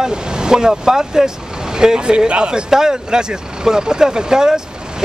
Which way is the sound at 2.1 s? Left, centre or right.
Right.